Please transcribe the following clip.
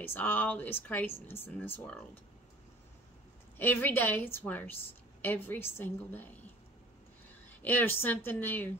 All this craziness in this world. Every day it's worse. Every single day. There's something new.